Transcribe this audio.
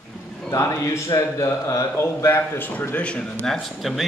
Donnie, you said Old Baptist tradition, and that's, to me,